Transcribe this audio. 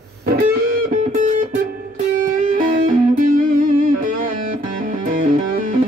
(no speech)